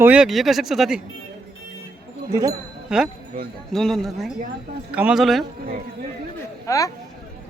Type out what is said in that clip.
हो, एक एकच जाती देतात. हां, दोन दोन जात नाही का? कामाला चालू आहे ना?